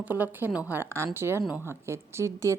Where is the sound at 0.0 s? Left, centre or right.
Right.